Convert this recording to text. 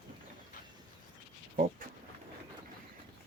Оп.